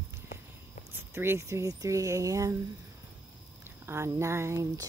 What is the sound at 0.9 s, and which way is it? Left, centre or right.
Speech, right.